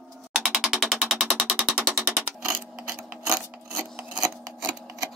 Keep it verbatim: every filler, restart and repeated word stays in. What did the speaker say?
(no speech)